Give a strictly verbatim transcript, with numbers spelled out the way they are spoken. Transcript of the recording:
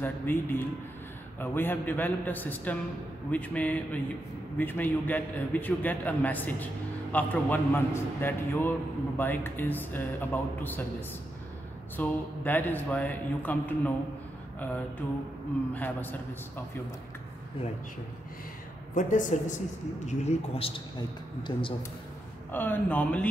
That we deal, uh, we have developed a system which may uh, you, which may you get uh, which you get a message after one month that your bike is uh, about to service. So that is why you come to know uh, to um, have a service of your bike. Right, sure. What does services usually cost, like in terms of? Uh, normally.